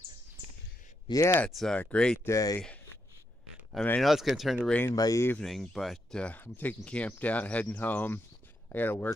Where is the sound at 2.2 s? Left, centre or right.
Left.